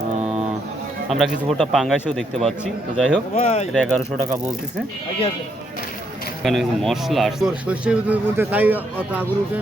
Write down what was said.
আমরা কিছু ভুট্টা পাঙ্গাসও দেখতে পাচ্ছি। তো যাই হোক, এটা 1100 টাকা বলতেছে। এখানে কিছু মশলা আসছে। সর্ষে বলতে তাই অত আগুন।